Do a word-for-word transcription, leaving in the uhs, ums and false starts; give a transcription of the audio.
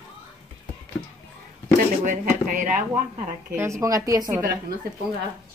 Ahorita le voy a dejar caer agua para que, Que no se ponga tieso, ¿verdad? sí, para que no se ponga.